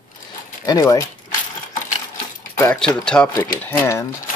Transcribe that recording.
Anyway, back to the topic at hand.